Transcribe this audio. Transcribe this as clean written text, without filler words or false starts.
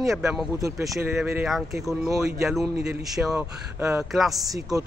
Abbiamo avuto il piacere di avere anche con noi gli alunni del liceo classico.